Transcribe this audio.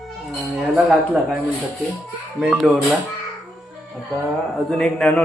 याला घातला, काय म्हणतात ते, मेन डोअरला. आता अजून एक नॅनो.